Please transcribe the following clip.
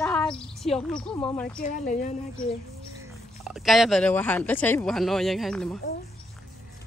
တၢ်ထံၣ်အီၤဖုခိၣ်မး မၤကဲဒၣ်လဲာ်ညါနာ်က့ ကါယသးဒီးဝဲဟး တၢ်ဆါဟံၣ်ပူၤဟးနီၣ်ယဲခါန့ၣ်မး.